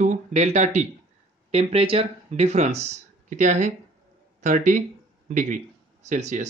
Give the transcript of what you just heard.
To delta T, temperature difference किती आहे? 30 degree Celsius.